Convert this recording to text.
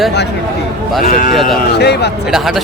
62,000। সেই বাচ্চা। এটা হাটা।